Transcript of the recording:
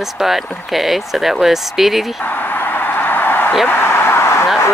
The spot. Okay, so that was Speedy. Yep, not.